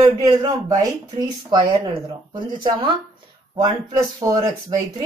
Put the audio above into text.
எப்படி எழுதுறோம்? பை 3 ஸ்கொயர்னு எழுதுறோம். புரிஞ்சுச்சாமா? 1 plus 4x by 3.